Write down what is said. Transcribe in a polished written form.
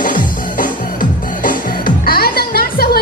At ang nasa